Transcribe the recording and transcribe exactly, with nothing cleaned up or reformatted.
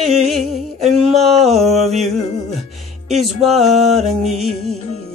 And more of you is what I need.